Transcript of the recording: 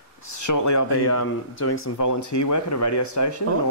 Shortly I'll be doing some volunteer work at a radio station.